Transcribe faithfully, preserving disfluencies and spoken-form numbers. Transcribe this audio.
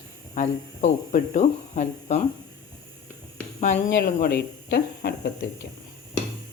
അല്പം ഉപ്പിട്ടു, അല്പം മഞ്ഞളും കൂടെ ഇട്ട് അടുപ്പത്ത് വയ്ക്കാം.